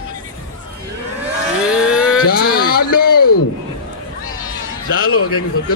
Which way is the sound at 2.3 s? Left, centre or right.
Left.